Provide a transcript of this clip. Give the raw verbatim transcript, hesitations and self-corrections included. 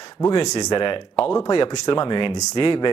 Bugün sizlere Avrupa Yapıştırma Mühendisliği ve